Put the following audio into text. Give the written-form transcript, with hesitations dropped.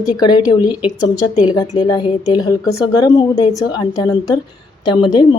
ती कढई ठेवली, एक चमचा तेल घातलेलं आहे. तेल हलकंसं गरम होऊ द्यायचं आणि त्यानंतर त्यामध्ये.